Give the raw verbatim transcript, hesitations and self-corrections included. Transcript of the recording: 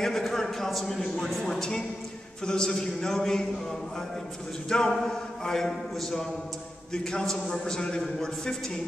Am the current councilman in Ward fourteen. For those of you who know me, um, I, and for those who don't, I was um, the council representative in Ward fifteen.